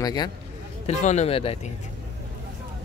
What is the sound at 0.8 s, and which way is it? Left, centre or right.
Speech, left.